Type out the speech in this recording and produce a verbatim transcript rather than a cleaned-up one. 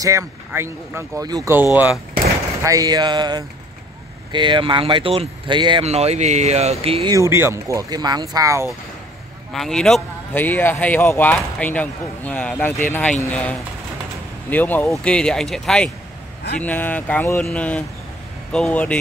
Xem anh cũng đang có nhu cầu thay cái máng mái tôn, thấy em nói về cái ưu điểm của cái máng phào, máng inox, thấy hay ho quá, anh đang cũng đang tiến hành, nếu mà ok thì anh sẽ thay. Xin cảm ơn câu đề.